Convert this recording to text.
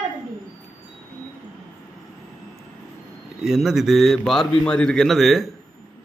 என்னது இது? பார்பி மாதிரி இருக்கு. என்னது?